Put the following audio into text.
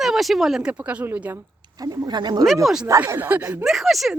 Я ваші валянки покажу людям. Та не можна, не можна. Не можна. Та не надо. Не хоче.